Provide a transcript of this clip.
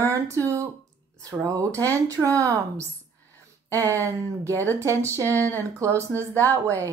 to throw tantrums and get attention and closeness that way.